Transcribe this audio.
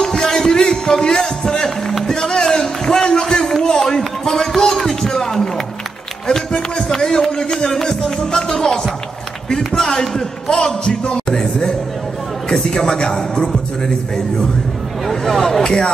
Tutti hai diritto di essere, di avere quello che vuoi, come tutti ce l'hanno. Ed è per questo che io voglio chiedere questa soltanto cosa. Il Pride oggi che si chiama GAR, Gruppo Azione Risveglio, che ha